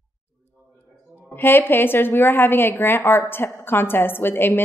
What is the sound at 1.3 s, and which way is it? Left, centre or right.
A woman's voice, left.